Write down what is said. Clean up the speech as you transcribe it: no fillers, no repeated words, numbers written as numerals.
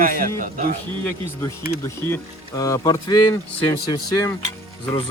Духи, якісь духи, духи. Портвейн 777. Зрозуміло.